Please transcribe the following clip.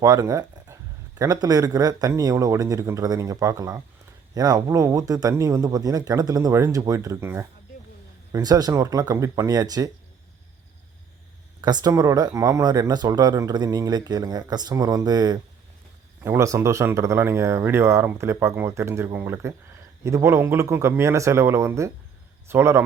பாருங்கள், கிணத்துல இருக்கிற தண்ணி எவ்வளோ வடிஞ்சிருக்குன்றதை நீங்கள் பார்க்கலாம். ஏன்னா அவ்வளோ ஊற்று தண்ணி வந்து பார்த்திங்கன்னா கிணத்துலேருந்து வழிஞ்சு போயிட்டுருக்குங்க. இன்ஸ்டாலேஷன் ஒர்க்லாம் கம்ப்ளீட் பண்ணியாச்சு. கஸ்டமரோட மாமனார் என்ன சொல்கிறாருன்றது நீங்களே கேளுங்க. கஸ்டமர் வந்து எவ்வளோ சந்தோஷன்றதெல்லாம் நீங்கள் வீடியோ ஆரம்பத்திலே பார்க்கும்போது தெரிஞ்சிருக்கும் உங்களுக்கு. இதுபோல் உங்களுக்கும் கம்மியான செலவில் வந்து சோலார்.